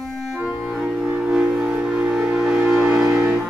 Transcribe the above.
(no speech)